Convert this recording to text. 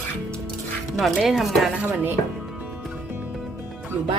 หน่อยไม่ได้ทำงานนะคะวันนี้ อยู่บ้าน